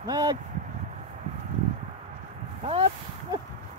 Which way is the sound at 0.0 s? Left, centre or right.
Centre.